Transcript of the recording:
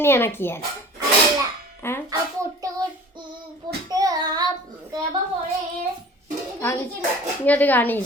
ഇണക്കിയാൽ. അല്ല. ആ? ആ പുട്ട് ആ ഗർഭ പോലെ. ഇങ്ങോട്ട് കാണി.